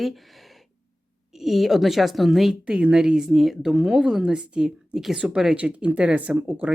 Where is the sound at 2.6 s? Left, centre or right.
Centre; by 6.7 s right.